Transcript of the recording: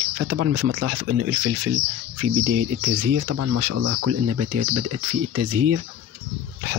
فطبعا مثل ما تلاحظوا انه الفلفل في بداية التزهير، طبعا ما شاء الله كل النباتات بدأت في التزهير.